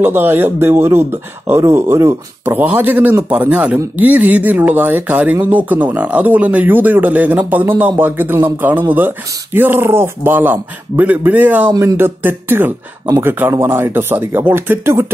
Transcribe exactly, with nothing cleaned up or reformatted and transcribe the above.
ുള്ളതായ ഒരു ഒരു ഒരു പ്രവാചകൻ എന്ന് പറഞ്ഞാലും ഈ രീതിയിലുള്ളതായ കാര്യങ്ങൾ നോക്കുന്നവനാണ്. അതുപോലെ തന്നെ യൂദയുടെ ലേഖനം പതിനൊന്നാം വാക്യത്തിൽ നാം കാണുന്നത് എറർ ഓഫ് ബാലാം, ബിലെയാമിന്റെ തെറ്റുകൾ നമുക്ക് കാണുവാനായിട്ട് സാധിക്കും. അപ്പോൾ തെറ്റുകുറ്റ